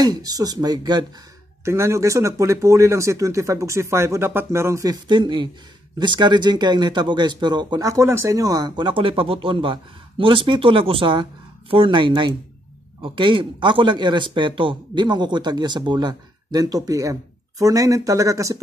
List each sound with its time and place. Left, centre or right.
0.0 s a man's voice: centre